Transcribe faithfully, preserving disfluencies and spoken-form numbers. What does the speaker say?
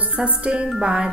Sustained by.